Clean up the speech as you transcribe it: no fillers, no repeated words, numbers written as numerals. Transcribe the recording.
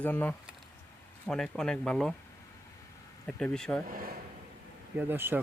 জন্য অনেক অনেক ভালো একটা বিষয়। প্রিয় দর্শক।